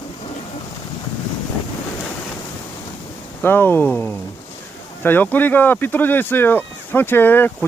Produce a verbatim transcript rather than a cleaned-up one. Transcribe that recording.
다운. 자, 옆구리가 삐뚤어져 있어요. 상체.